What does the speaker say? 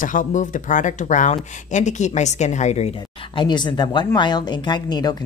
To help move the product around and to keep my skin hydrated. I'm using the Wet n Wild Incognito.